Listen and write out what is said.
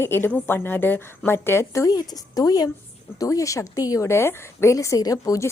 எதுவும் பண்ணாது. மற்ற தூய தூய தூய சக்தியோட வேலை செய்கிற பூஜை.